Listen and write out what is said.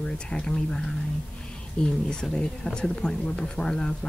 Were attacking me behind me. So they got to the point where before I left,